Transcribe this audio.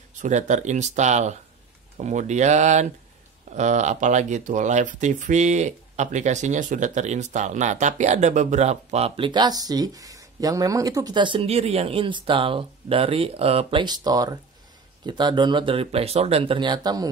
Sudah terinstall. Kemudian apalagi tuh Live TV aplikasinya sudah terinstall. Nah, tapi ada beberapa aplikasi yang memang itu kita sendiri yang install dari Play Store. Kita download dari Play Store dan ternyata